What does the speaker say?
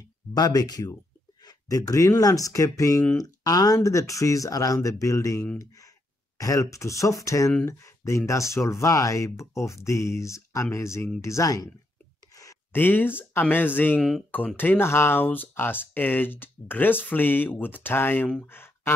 barbecue. The green landscaping and the trees around the building help to soften the industrial vibe of this amazing design. This amazing container house has aged gracefully with time.